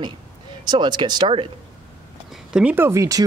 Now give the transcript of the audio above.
So let's get started. The Meepo V2